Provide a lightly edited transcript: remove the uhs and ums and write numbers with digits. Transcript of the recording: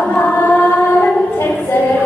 Texas.